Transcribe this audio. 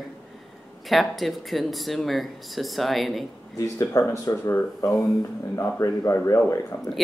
Captive consumer society. These department stores were owned and operated by railway companies.